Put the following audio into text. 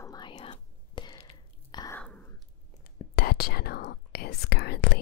Maya. That channel is currently